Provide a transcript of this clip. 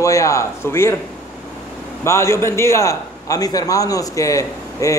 Voy a subir. Va, Dios bendiga a mis hermanos que